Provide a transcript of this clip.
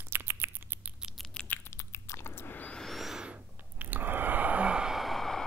(no speech)